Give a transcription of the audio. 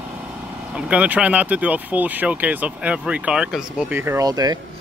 I'm gonna try not to do a full showcase of every car because we'll be here all day.